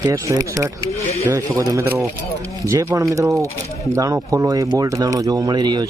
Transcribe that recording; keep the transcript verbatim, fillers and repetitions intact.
તેરસો એકસઠ. જોઈ શકો છો મિત્રો, જે પણ મિત્રો દાણો ખોલો એ બોલ્ટ દાણો જોવા મળી રહ્યો.